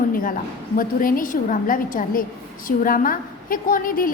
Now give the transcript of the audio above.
निघाला. मथुरेने शिवरामला विचारले, शिवरामा, हे कोणी दिले?